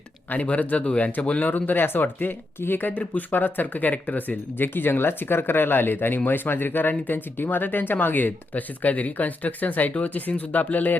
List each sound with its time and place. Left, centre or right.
0.3 s speech: left